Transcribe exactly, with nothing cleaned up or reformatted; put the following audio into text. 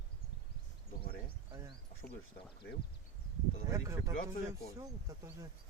До гори? А я? А що будеш там, крив? Та давай ліпше Я крив, та то вже кльоцу якогось. все, та то вже.